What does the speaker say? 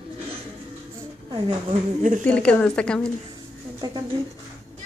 Ay, mi amor. Dile que dónde está Camila. ¿Dónde está Camila?